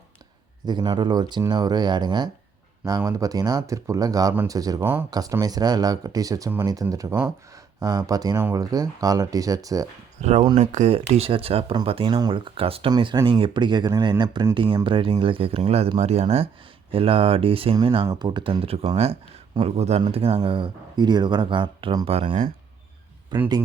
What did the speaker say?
இதுக்கு நடுவில் ஒரு சின்ன ஒரு ஆடுங்க. நாங்கள் வந்து பார்த்திங்கன்னா திருப்பூரில் கார்மெண்ட்ஸ் வச்சுருக்கோம். கஸ்டமைஸ்டாக எல்லா டிஷர்ட்ஸும் பண்ணி தந்துட்டுருக்கோம். பார்த்திங்கன்னா உங்களுக்கு collar T-shirts, round neck T-shirts, அப்புறம் பார்த்திங்கன்னா உங்களுக்கு கஸ்டமைஸ்டாக நீங்கள் எப்படி கேட்குறீங்களோ, என்ன பிரிண்டிங் எம்ப்ராய்டிங்கில் கேட்குறீங்களோ அது மாதிரியான எல்லா டிசைனுமே நாங்கள் போட்டு தந்துட்டுருக்கோங்க. உங்களுக்கு உதாரணத்துக்கு நாங்கள் வீடியோவில் கூட காட்டுறோம் பாருங்கள். பிரிண்டிங்.